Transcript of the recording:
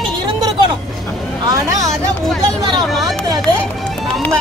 இருந்திருக்கணும். ஆனா அத முதல்வரா மாத்துறது நம்ம.